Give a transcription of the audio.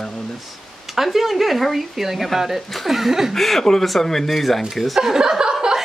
About all this? I'm feeling good. How are you feeling about it? All of a sudden we're news anchors.